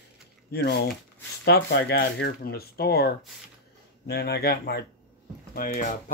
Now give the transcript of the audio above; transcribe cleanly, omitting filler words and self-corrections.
you know, stuff I got here from the store. And then I got my